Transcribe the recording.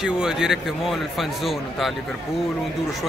نمشيو directement لل fan zone نتاع ليفربول وندوروا شوية.